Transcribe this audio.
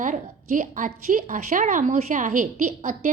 जी आजची आषाढ अमावस्या आहे ती अत्यंत.